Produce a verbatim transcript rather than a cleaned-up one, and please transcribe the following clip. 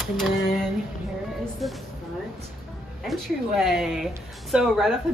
And then here is the front entryway. So right off the